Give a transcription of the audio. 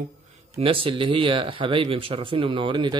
الناس اللي هي حبايبي مشرفيني ومنوريني.